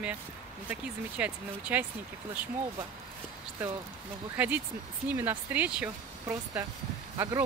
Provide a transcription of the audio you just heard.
Ну, такие замечательные участники флешмоба, что выходить с ними навстречу просто огромное.